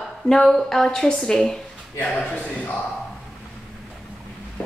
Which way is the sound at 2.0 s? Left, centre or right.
Left.